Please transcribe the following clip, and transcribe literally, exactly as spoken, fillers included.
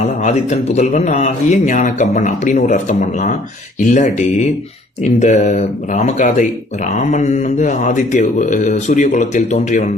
ஆதித்தன் புதல்வன் ஆகிய ஞானக்கம்பன் அப்படின்னு ஒரு அர்த்தம் பண்ணலாம். இல்லாட்டி இந்த ராமகாதை, ராமன் வந்து ஆதித்ய சூரிய குலத்தில் தோன்றியவன்.